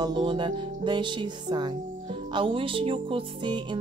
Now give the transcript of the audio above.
Luna. Then she sighed. I wish you could see in.